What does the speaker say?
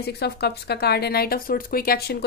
Six of cups का card है, knight of swords quick action को।